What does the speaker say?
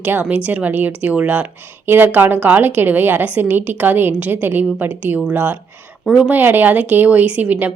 அமைச்சர் வலியுறுத்தியுள்ளார். இதற்கான காலக்கெடுவை அரசு நீட்டிக்காது என்று தெளிவுபடுத்தியுள்ளார். முழுமையடையாத KYC விண்ணப்ப.